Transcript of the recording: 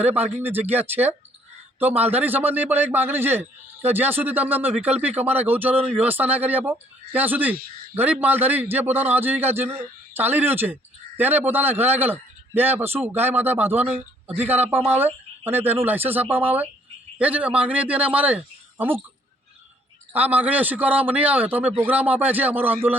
ઘરે પાર્કિંગની જગ્યા છે. તો માલધારી સમાજની પણ એક માગણી છે કે જ્યાં સુધી તમે અમને વૈકલ્પિક અમારા ગૌચરોની વ્યવસ્થા ના કરી આપો ત્યાં સુધી ગરીબ માલધારી જે પોતાનો આજીવિકા જે ચાલી રહ્યો છે તેને પોતાના ઘર આગળ બે પશુ ગાય માતા બાંધવાનો અધિકાર આપવામાં આવે અને તેનું લાઇસન્સ આપવામાં આવે. એ જ માગણી હતી. અને અમારે અમુક આ માગણીઓ સ્વીકારવામાં નહીં આવે તો અમે પ્રોગ્રામો આપ્યા છે, અમારું આંદોલન.